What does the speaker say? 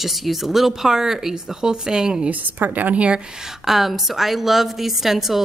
Just use a little part, or use the whole thing, or use this part down here. So I love these stencils.